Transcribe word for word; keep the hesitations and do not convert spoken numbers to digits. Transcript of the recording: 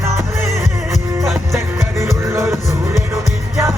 കച്ചക്കതിരുള്ളൊരു സൂര്യനുദിക്കാൻ.